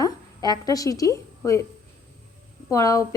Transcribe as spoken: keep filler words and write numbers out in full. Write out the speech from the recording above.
একটা সিটি হয়ে পড়াও।